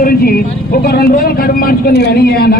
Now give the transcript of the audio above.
గురించి ఒక 2 రోజులు కడుపు మార్చుకొని ఇవన్నీ చేయన్న.